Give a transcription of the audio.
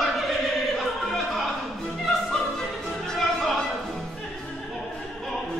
Io son.